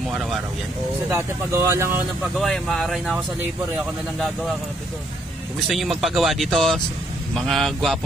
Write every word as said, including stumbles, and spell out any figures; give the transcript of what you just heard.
Mo araw-araw yan. Kasi dati pagawa lang ako ng pagawa, eh, maaray na ako sa labor, eh, ako na lang gagawa, sabi ko. Kung gusto niyo magpagawa dito, mga gwapo.